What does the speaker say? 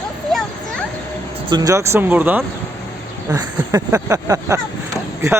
Nasıl yapacağım? Tutunacaksın buradan. Gel.